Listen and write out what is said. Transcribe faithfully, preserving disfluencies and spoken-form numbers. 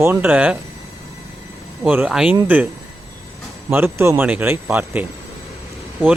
போன்ற ஒரு ஐந்து மருத்துவமனைகளை பார்த்தேன். ஒரு.